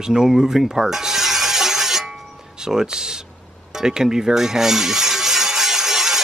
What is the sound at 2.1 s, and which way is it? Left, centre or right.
Music, centre.